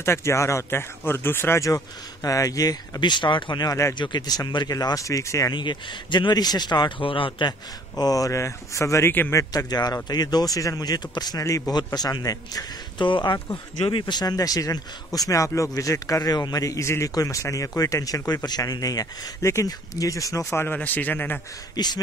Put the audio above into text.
तक जा रहा होता है। और दूसरा जो ये अभी स्टार्ट होने वाला है जो कि दिसंबर के लास्ट वीक से यानी कि जनवरी से स्टार्ट हो रहा होता है और फरवरी के मिड तक जा रहा होता है। ये दो सीज़न मुझे तो पर्सनली बहुत पसंद है। तो आपको जो भी पसंद है सीज़न उसमें आप लोग विज़िट कर रहे हो मरी इजीली, कोई मसला नहीं है, कोई टेंशन कोई परेशानी नहीं है। लेकिन ये जो स्नोफॉल वाला सीज़न है ना, इसमें।